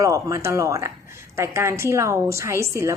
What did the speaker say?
รอบมาตลอดอะแต่การที่เราใช้ศิล